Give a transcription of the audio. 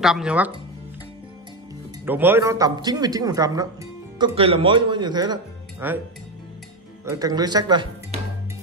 Trăm nha bác. Độ mới nó tầm 99% đó, cực kỳ là mới mới như thế đó. Đấy. Đấy, cân lưới sắt đây.